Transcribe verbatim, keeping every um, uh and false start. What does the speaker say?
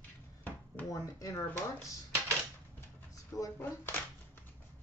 One in our box. So good luck, buddy.